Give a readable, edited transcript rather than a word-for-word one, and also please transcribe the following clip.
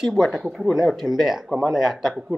Wa TAKUKURU inayotembea kwa maana ya TAKUKURU.